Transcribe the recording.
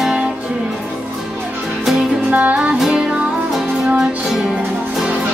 Dress, thinking my head on your chest.